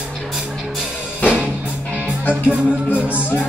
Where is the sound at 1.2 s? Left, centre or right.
Right.